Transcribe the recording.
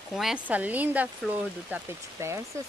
Com essa linda flor do tapete persa.